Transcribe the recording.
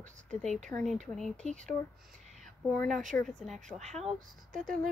That they've turned into an antique store. But we're not sure if it's an actual house that they're living.